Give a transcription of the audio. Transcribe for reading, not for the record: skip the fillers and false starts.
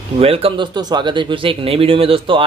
Welcome दोस्तों, स्वागत है फिर से एक नई वीडियो में। दोस्तों।